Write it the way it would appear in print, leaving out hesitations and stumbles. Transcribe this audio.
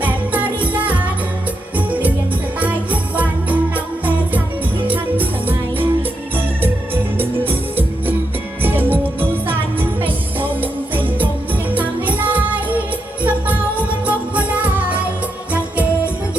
แบบบริการ เปลี่ยนสไตล์ทุกวันนำแฟชั่นที่ทันสมัย จมูกดูสันเป็นคมเส้นผมยังทำให้ไหล กระเป๋าก็พกพอได้ กางเกงก็